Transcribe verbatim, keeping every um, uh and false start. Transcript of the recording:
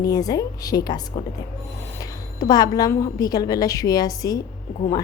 নিয়ে যায়, সেই কাজ করে দেয়। তো ভাবলাম বিকালবেলা শুয়ে আসি, ঘুম।